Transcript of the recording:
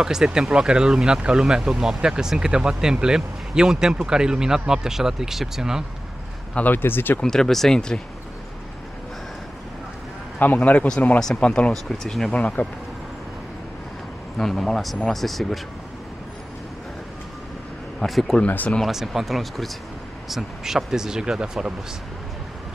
Că este templul ăla care l-a luminat ca lumea tot noaptea, că sunt câteva temple. E un templu care e luminat noaptea și arată excepțional. Ala, uite, zice cum trebuie să intri. Hai mă, că n-are cum să nu mă lase în pantaloni scurți, ești nebun la cap. Nu, nu mă lasă, mă lasă sigur. Ar fi culmea să nu mă lase în pantaloni scurți. Sunt 70 de grade afară, boss.